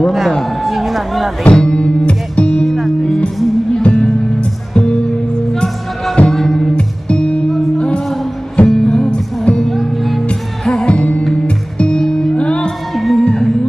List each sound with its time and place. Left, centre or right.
0.0 s a man's voice: centre
1.4 s music: centre
2.6 s music: centre
3.8 s music: centre
5.5 s music: centre
8.6 s music: centre
9.6 s music: centre
10.7 s music: centre
12.0 s music: centre
12.4 s music: centre
12.9 s music: centre
13.2 s music: centre